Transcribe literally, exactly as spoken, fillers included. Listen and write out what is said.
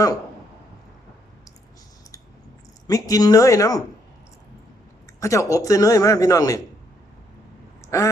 อง มีกลิ่นเนยนำ เขาเจ้าอบใส่เนยมาพี่น้องนี่